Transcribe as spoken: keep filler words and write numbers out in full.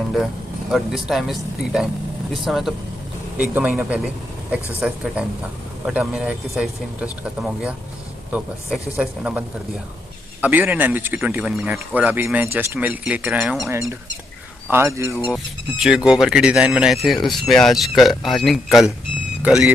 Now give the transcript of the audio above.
And और this time is tea time. इस समय तो एक दो महीने पहले एक्सरसाइज का टाइम था, बट अब मेरा एक्सरसाइज से इंटरेस्ट ख़त्म हो गया, तो बस एक्सरसाइज करना बंद कर दिया। अभी हो रहे नाइन बज के twenty one minute और अभी मैं जस्ट मिल्क लेकर आया हूँ। एंड आज वो जो गोबर के डिज़ाइन बनाए थे उसमें आज कल, आज नहीं कल कल ये।